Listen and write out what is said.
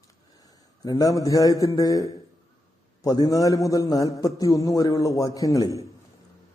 രണ്ടാം അധ്യായത്തിന്റെ 14 മുതൽ 41 വരെയുള്ള വാക്യങ്ങളിൽ.